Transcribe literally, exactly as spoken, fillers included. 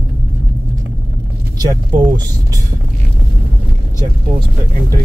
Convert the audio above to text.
Check post, check post पे entry.